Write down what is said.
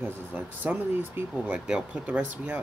Because it's like some of these people, like they'll put the recipe out.